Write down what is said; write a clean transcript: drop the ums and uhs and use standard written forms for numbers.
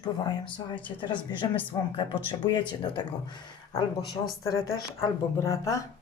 Pływają. Słuchajcie, teraz bierzemy słomkę. Potrzebujecie do tego albo siostrę też, albo brata.